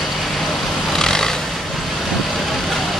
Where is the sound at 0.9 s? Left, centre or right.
Centre.